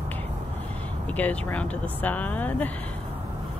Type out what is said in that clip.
It goes around to the side.